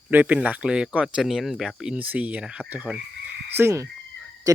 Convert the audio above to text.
โดยเป็นหลักเลยก็จะเน้นแบบอินทรีย์นะครับทุกคน ซึ่ง จะ